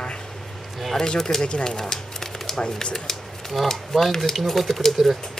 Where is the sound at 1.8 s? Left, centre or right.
Centre.